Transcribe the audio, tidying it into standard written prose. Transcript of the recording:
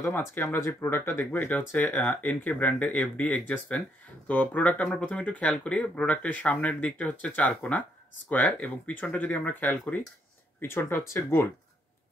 আজকে আমরা যে প্রোডাক্টটা দেখবো এটা হচ্ছে এনকে ব্র্যান্ডের FD exhaust fan. তো প্রোডাক্ট আমরা প্রথমে একটু খেয়াল করি, প্রোডাক্টের সামনের দিকটা হচ্ছে চারকোনা স্কোয়ার এবং পিছনটা যদি আমরা খেয়াল করি পিছনটা হচ্ছে গোল।